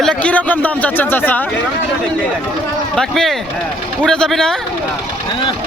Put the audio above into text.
এটা কিরকম দাম চাচ্ছেন চাচা? ডাকবে উড়ে যাবি না?